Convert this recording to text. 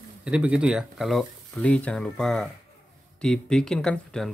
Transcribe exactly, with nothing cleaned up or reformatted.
Jadi begitu ya, kalau beli jangan lupa dibikinkan videoan.